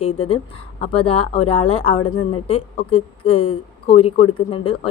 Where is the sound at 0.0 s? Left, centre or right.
Left.